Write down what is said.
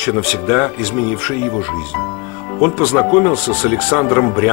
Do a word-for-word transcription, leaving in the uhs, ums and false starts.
Навсегда изменившая его жизнь. Он познакомился с Александром Брянцевым.